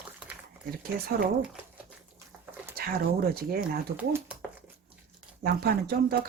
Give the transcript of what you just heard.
이렇게 서로 잘 어우러지게 놔두고 양파는 좀 더.